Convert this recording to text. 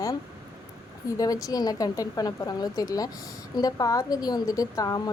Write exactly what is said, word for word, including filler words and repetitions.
இதை வச்சு என்ன கண்டென்ட் பண்ண போகிறாங்களோ தெரியல. இந்த பார்வதி வந்துட்டு தான்.